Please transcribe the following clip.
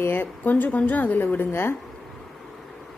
கொஞ்சம் கொஞ்சம் அதில் விடுங்க.